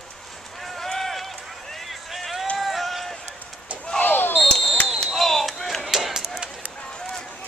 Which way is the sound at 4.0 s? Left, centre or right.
Left.